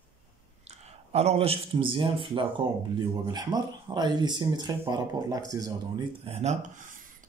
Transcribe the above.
Alors لا شفت مزيان في la courbe اللي هو بالحمر، راه il est symétrique par rapport l'axe des ordonnées هنا.